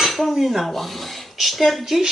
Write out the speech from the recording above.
Wspominałam. 40